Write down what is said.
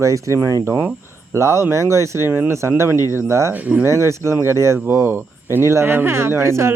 Ice cream வாங்கிட்டோம். Love mango ice cream வேணும்னு சண்டை பண்ணிட்டு இருந்தா. இது mango ice cream கிடையாது போ, வெண்ணிலா தான் அப்படின்னு சொல்லி வாங்கிட்டு.